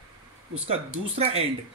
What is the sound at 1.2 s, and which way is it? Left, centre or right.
Speech, centre.